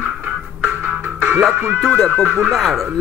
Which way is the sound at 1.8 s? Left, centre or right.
Centre.